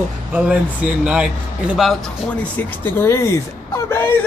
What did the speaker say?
Valencian night. It's about 26 degrees. Amazing!